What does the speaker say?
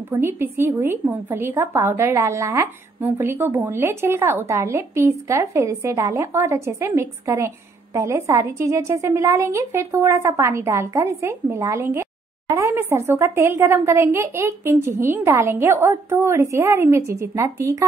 भुनी पिसी हुई मूंगफली का पाउडर डालना है। मूंगफली को भून ले, छिलका उतार ले, पीस कर फिर इसे डालें और अच्छे से मिक्स करें। पहले सारी चीजें अच्छे से मिला लेंगे, फिर थोड़ा सा पानी डालकर इसे मिला लेंगे। कढ़ाई में सरसों का तेल गरम करेंगे, 1 पिंच हींग डालेंगे और थोड़ी सी हरी मिर्ची, जितना तीखा।